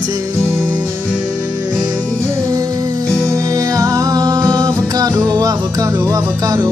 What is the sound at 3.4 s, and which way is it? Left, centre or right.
Music, right.